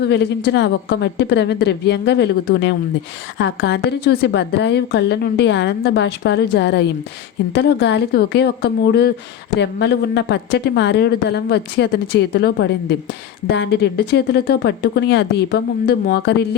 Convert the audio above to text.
వెలిగించిన ఆ ఒక్క మట్టి ప్రమిద ద్రవ్యంగా వెలుగుతూనే ఉంది. ఆ కాంతిని చూసి భద్రాయువు కళ్ళ నుండి ఆనంద బాష్పాలు జారాయి. ఇంతలో గాలికి ఒకే ఒక్క మూడు రెమ్మలు ఉన్న పచ్చటి మారేడు దళం వచ్చి అతని చేతిలో పడింది. దాన్ని రెండు చేతులతో పట్టుకుని ఆ దీపం ముందు మోకరిల్లి.